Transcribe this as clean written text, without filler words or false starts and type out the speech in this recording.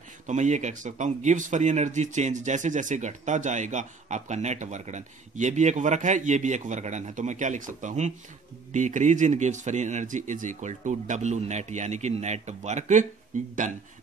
तो मैं ये कह सकता हूं Gibbs free energy change जैसे जैसे घटता जाएगा आपका net work done, ये भी एक वर्क है, ये भी एक वर्क डन है, तो मैं क्या लिख सकता हूं, decrease in Gibbs free energy is equal to W net, यानी कि net work done.